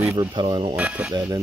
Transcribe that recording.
Reverb pedal. I don't want to put that in.